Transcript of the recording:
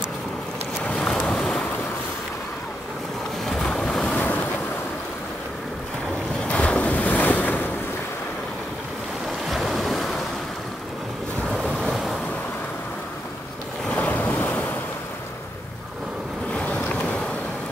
(no speech)